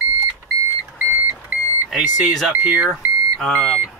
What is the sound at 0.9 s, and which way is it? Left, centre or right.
Alarm clock, right.